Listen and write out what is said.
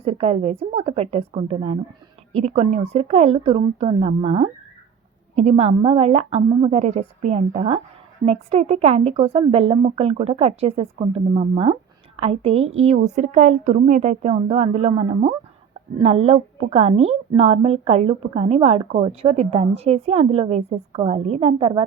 ఉసిరికాయలు వేసి మూత పెట్టేసుకుంటున్నాను. ఇది కొన్ని ఉసిరికాయలు తురుముతుందమ్మ. ఇది మా అమ్మ వాళ్ళ అమ్మమ్మ గారి రెసిపీ అంట. నెక్స్ట్ అయితే క్యాండీ కోసం బెల్లం ముక్కలను కూడా కట్ చేసేసుకుంటుంది మా అమ్మ. అయితే ఈ ఉసిరికాయల తురుము ఏదైతే ఉందో అందులో మనము నల్ల ఉప్పు కానీ నార్మల్ కళ్ళుప్పు కానీ వాడుకోవచ్చు. అది దంచేసి అందులో వేసేసుకోవాలి. దాని తర్వాత.